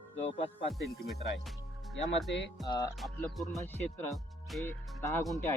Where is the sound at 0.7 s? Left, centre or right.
Centre.